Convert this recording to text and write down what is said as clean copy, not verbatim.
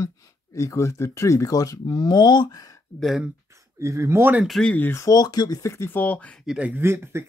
equals to 3, because if it's more than 3, if 4 cube is 64, it exceeds